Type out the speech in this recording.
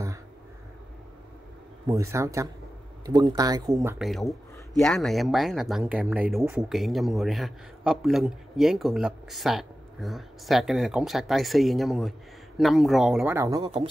16 chấm. Vân tay, khuôn mặt đầy đủ. Giá này em bán là tặng kèm đầy đủ phụ kiện cho mọi người rồi ha. Ốp lưng, dán cường lực, sạc. Đó. Sạc cái này là cổng sạc Type C nha mọi người. 5 Pro là bắt đầu nó có cổng.